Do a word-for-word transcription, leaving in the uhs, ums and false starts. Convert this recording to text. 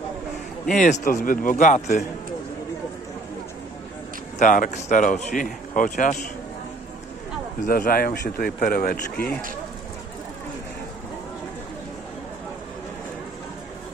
Nie jest to zbyt bogaty targ staroci, chociaż zdarzają się tutaj perełeczki.